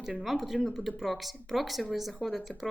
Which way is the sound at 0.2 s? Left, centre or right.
Centre.